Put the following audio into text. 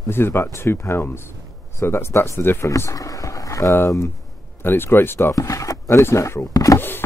This is about £2, so that's the difference. And it's great stuff, and it's natural.